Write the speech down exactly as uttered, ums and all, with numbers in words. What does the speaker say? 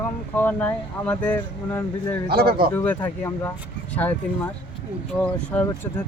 খবর নাই আমাদের, মনে হয় বিলের ভিতর ডুবে থাকি আমরা সাড়ে তিন মাস। তো সর্বোচ্চ।